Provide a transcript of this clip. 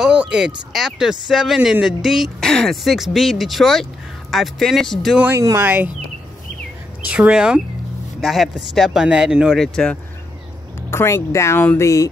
Oh, it's after 7 in the D6B Detroit. I finished doing my trim. I have to step on that in order to crank down the